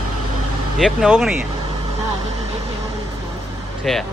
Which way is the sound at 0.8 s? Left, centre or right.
Centre.